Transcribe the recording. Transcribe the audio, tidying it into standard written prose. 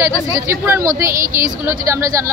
চাইতেছি যে ত্রিপুরার মধ্যে এই কেসগুলো যেটা আমরা জানলাম।